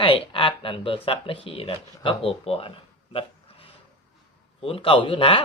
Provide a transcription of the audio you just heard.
อาร์ตนั่นเบิกทรัพย์นาคีนั่นกับโอปอนั่นบัด09อยู่นะ